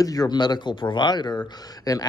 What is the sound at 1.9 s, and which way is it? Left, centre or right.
Speech, left.